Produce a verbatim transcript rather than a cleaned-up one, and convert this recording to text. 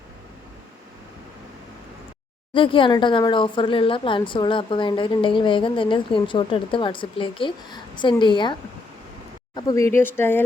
ഇതൊക്കെയാണ് കേട്ടോ നമ്മുടെ ഓഫറിലുള്ള പ്ലാന്റ്സുകൾ. അപ്പോൾ വേണ്ടവരുണ്ടെങ്കിൽ വേഗം തന്നെ സ്ക്രീൻഷോട്ട് എടുത്ത് വാട്സപ്പിലേക്ക് സെൻഡ് ചെയ്യുക. അപ്പോൾ വീഡിയോ ഇഷ്ടമായാൽ.